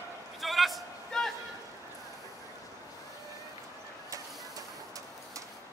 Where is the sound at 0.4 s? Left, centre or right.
Centre.